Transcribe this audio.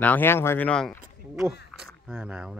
หนาวแฮงพ่อพี่น้อง โอ้ หน้าหนาว